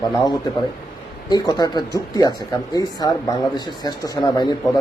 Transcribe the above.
বা নাও হতে পারে। এই কথার একটা যুক্তি আছে, কারণ এই স্যার বাংলাদেশের শ্রেষ্ঠ সেনাবাহিনীর প্রধান।